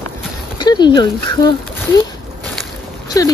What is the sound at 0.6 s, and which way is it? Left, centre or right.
Speech, centre.